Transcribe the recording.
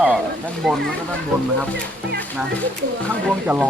ด้านบนแล้วก็ด้านบนนะครับ นะข้างบนจะร้อน